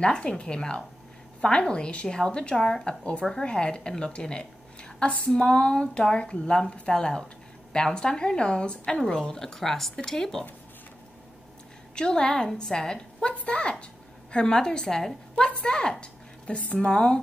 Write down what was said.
Nothing came out. Finally, she held the jar up over her head and looked in it. A small, dark lump fell out, bounced on her nose, and rolled across the table. Julanne said, "What's that?" Her mother said, "What's that?" The small,